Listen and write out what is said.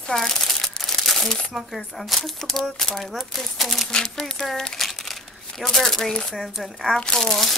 Socks, a Smucker's Uncrustables. So I love these things in the freezer. Yogurt, raisins, and apple.